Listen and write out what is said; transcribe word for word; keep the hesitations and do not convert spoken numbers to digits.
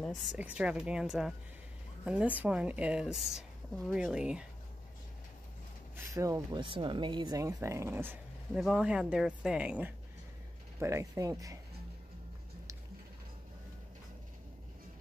This extravaganza, and this one is really filled with some amazing things. They've all had their thing, but I think